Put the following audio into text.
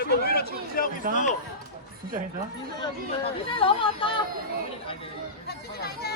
오히려 지금 우세하고 있어. 진짜 괜찮아? 이제 넘어왔다.